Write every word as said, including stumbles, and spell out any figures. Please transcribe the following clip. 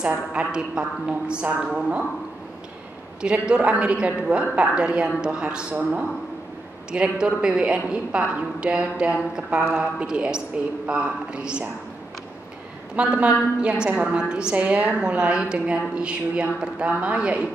Adi Patmo Sarwono, Direktur Amerika dua Pak Daryanto Harsono, Direktur P W N I Pak Yuda, dan Kepala B D S P Pak Riza. Teman-teman yang saya hormati, saya mulai dengan isu yang pertama, yaitu